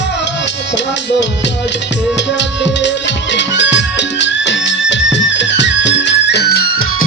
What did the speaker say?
ভালোবাসতে জানে না।